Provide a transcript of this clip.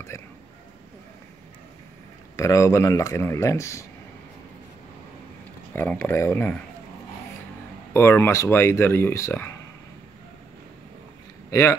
Natin. Pareho ba ng laki ng lens? Parang pareho na. Or mas wider yung isa. Kaya,